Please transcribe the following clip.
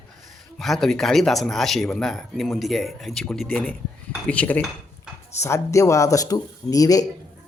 ಮಹಾಕವಿ ಕಾಳಿದಾಸನ ಆಶಯವನ್ನು ನಿಮ್ಮೊಂದಿಗೆ ಹಂಚಿಕೊಂಡಿದ್ದೇನೆ. ವೀಕ್ಷಕರೇ, ಸಾಧ್ಯವಾದಷ್ಟು ನೀವೇ.